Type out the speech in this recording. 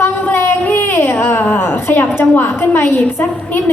ฟังเพลงที่ ขยับจังหวะขึ้นมาอีกสักนิด